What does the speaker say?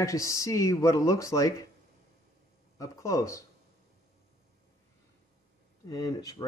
Actually see what it looks like up close. And it's right.